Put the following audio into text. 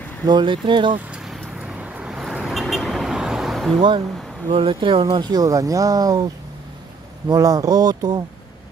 Los letreros, igual, los letreros no han sido dañados, no lo han roto.